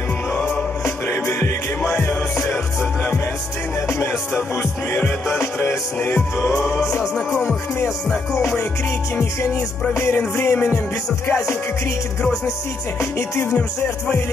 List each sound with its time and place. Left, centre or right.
0.8 s music: left
5.3 s music: left
7.0 s music: centre
9.9 s music: left
13.5 s music: centre